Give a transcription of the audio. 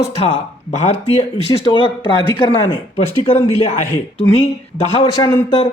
संस्था भारतीय विशिष्ट ओळख प्राधिकरणाने स्पष्टीकरण दिले आहे. तुम्ही 10 वर्षानंतर.